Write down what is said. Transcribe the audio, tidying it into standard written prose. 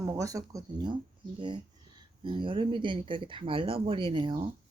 먹었었거든요. 근데 여름이 되니까 이렇게 다 말라버리네요.